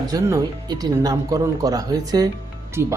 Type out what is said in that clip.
জন্যই এটির নামকরণ করা হয়েছে টিবা।